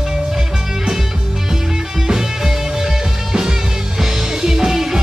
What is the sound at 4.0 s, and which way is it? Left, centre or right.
Music, centre.